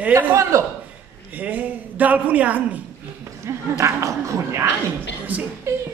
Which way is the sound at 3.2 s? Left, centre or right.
Right.